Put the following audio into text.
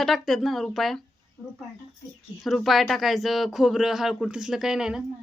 टाकतात ना रुपया? रुपया टाकतात की. रुपया टाकायचं, खोबरं, हळकूट तसलं काही नाही ना?